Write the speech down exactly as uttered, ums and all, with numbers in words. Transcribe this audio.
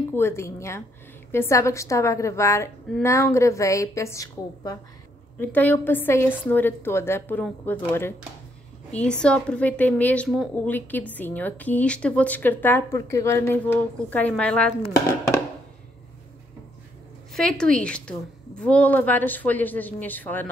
Coadinha. Pensava que estava a gravar, não gravei, peço desculpa. Então eu passei a cenoura toda por um coador e só aproveitei mesmo o liquidozinho. Aqui isto eu vou descartar porque agora nem vou colocar em mais lado nenhum. Feito isto, vou lavar as folhas das minhas.